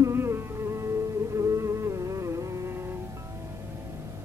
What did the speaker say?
(no speech)